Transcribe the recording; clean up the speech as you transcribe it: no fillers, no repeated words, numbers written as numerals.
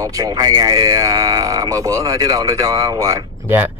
Một hai ngày 10 bữa thôi chứ đâu nó cho hoài. Dạ.